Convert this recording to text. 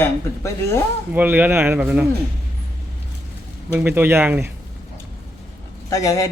งก็จะไปเหลือ บ่เหลือหน่อยแบบนั้นเนาะ เบิ่งเป็นตัวอย่างนี่ ถ้าอยากให้